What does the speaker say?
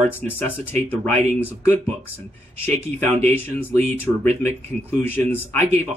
Necessitate the writings of good books, and shaky foundations lead to arrhythmic conclusions. I gave a